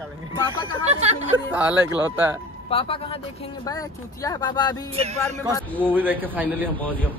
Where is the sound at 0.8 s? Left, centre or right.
Right.